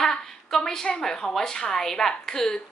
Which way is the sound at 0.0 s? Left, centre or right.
Centre.